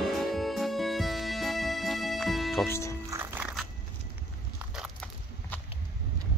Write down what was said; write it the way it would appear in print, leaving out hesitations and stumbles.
갑시다.